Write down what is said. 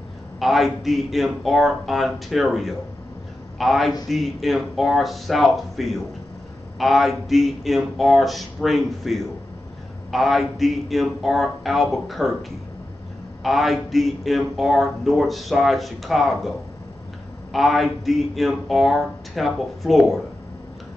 IDMR Ontario, IDMR Southfield, IDMR Springfield, IDMR Albuquerque, IDMR Northside Chicago, IDMR Tampa, Florida.